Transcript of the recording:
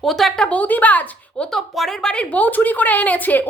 ও তো একটা বৌদিবাজ, ও তো পরের বাড়ির বউ চুরি করে এনেছে।